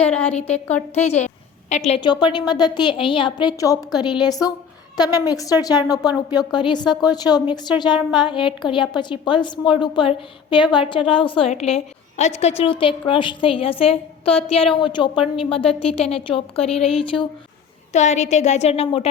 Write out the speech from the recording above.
આ રીતે કટ થઈ જાય એટલે ચોપરની મદદથી અહીંયા આપણે ચોપ કરી લેશું. તમે મિક્સર જારનો પણ ઉપયોગ કરી શકો છો. મિક્સર જારમાં એડ કર્યા પછી પલ્સ મોડ ઉપર બે વાર ચલાવશો એટલે અધકચરું તે ક્રશ થઈ જશે. તો અત્યારે હું ચોપરની મદદથી તેને ચોપ કરી રહી છું. તો આ રીતે ગાજરના મોટા